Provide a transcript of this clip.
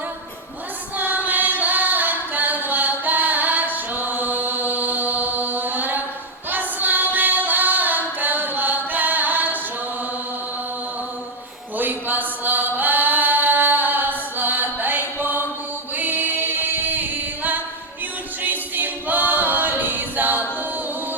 Пасла Меланка два качора, пасла Меланка два качора. Ой, пасла, пасла, та й погубила, й у чистім полі заблудила.